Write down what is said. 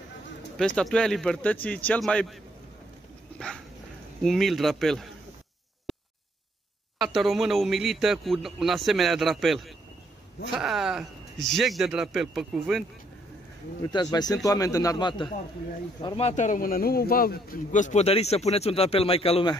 Pe Statuia Libertății, cel mai umil drapel. Armată română umilită cu un asemenea drapel. Ha, jec de drapel, pe cuvânt. Uitați, mai sunt oameni din armată. Armata română, nu vă gospodăriți să puneți un drapel mai ca lumea.